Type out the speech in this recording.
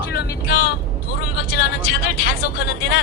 킬로미터 도름박질하는 차들 단속하는 데는.